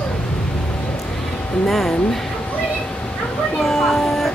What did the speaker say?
And then, what?